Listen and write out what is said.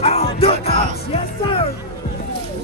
All the cops. Yes, sir.